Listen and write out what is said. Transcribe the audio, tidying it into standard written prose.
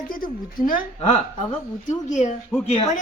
તે તો ભૂતને. હા. હવે ભૂતું કે. શું કે? પણ.